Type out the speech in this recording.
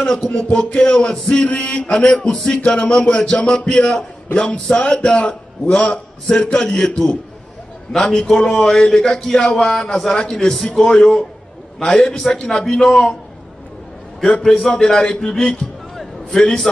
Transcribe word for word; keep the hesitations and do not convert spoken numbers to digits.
Na kumpokea waziri anayehusika na mambo ya jamaa pia ya msaada wa serikali yetu. Na mikolo elekaki awa, nazalaki na esika oyo, nayebisaki na bino que président de la République Félix.